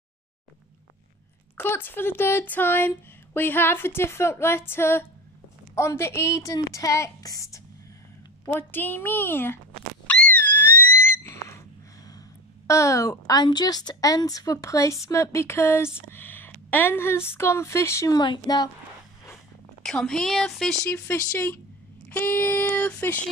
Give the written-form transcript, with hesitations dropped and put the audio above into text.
Cut for the third time, we have a different letter on the Eden text. What do you mean? Oh, I'm just N's replacement because N has gone fishing right now. Come here, fishy, fishy. Here, fishy.